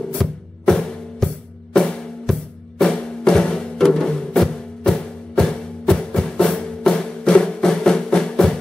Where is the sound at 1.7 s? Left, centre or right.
Centre.